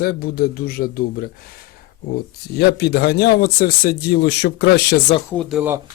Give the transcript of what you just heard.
Це буде дуже добре. От. Я підганяв оце все діло, щоб краще заходила.